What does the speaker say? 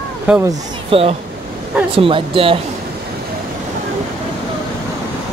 I almost fell to my death.